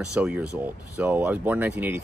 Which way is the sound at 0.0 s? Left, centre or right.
Centre.